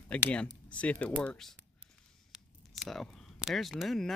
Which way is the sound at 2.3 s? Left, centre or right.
Centre.